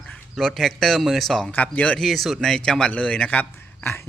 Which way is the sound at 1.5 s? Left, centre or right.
Left.